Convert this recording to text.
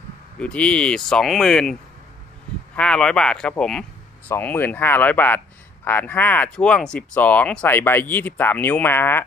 อยู่ที่ 25,000 บาทครับผม 25,000 บาท ผ่าน 5 ช่วง 12 ใส่ใบ 23 นิ้วมาฮะ